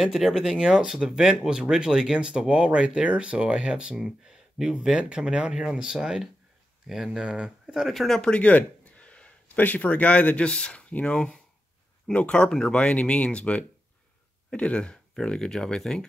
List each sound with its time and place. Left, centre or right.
0.0 s speech: centre
0.6 s speech: centre
7.9 s speech: centre
8.2 s a sound: left
9.6 s speech: left
11.1 s speech: centre